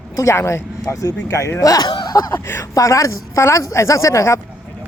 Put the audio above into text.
ทุกอย่างหน่อย ฝากซื้อปิ้งไก่ด้วยนะ ฝากร้านไอ้ซักเซ็ตหน่อยครับ